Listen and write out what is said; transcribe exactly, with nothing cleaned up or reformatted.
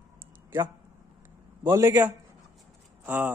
क्या बॉल ले क्या? हाँ।